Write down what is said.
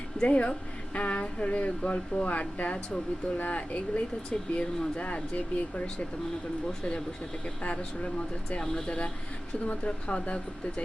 যাই হোক, আসলে গল্প, আড্ডা, ছবি তোলা এগুলোই তো হচ্ছে বিয়ের মজা। আর যে বিয়ে করে সে তো মনে করেন বসে যায় বসে থাকে, তার আসলে মজা হচ্ছে আমরা যারা শুধুমাত্র খাওয়া দাওয়া করতে যাই।